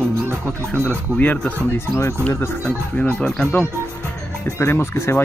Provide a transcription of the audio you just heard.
La construcción de las cubiertas, son 19 cubiertas que están construyendo en todo el cantón. Esperemos que se vaya.